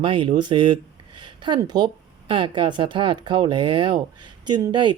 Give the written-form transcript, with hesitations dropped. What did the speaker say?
ไม่รู้สึก ท่านพบอากาศธาตุเข้าแล้ว จึงได้